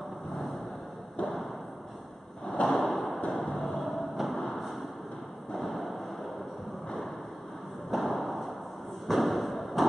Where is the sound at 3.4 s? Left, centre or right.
Centre.